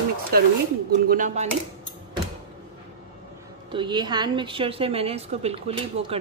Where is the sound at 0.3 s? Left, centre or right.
Right.